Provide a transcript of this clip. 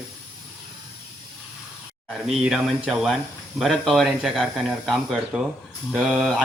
मी हिरामन चव्हाण, भरत पवार यांच्या कारखान्यावर काम करतो. तर.